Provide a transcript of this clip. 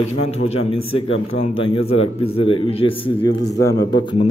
Ercüment Hocam Instagram kanalından yazarak bizlere ücretsiz yıldızname bakımını